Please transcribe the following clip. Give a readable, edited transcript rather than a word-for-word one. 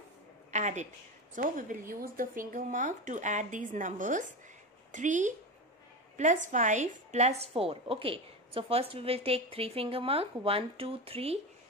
Add it. So we will use the finger mark to add these numbers. 3 plus 5 plus 4. Okay, so first we will take 3 finger mark. 1, 2, 3.